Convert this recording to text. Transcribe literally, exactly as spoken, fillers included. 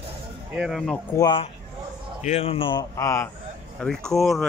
Erano qua, erano a ricorrere.